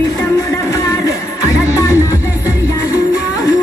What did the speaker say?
பாரு. அடத்தானாவே சரியாகும்.